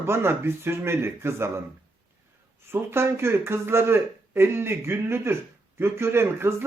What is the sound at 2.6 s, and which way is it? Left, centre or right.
Speech, right.